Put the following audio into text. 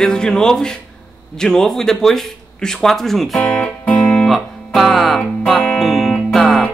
De novo e depois os quatro juntos. Ó, pá, pá, pum, tá.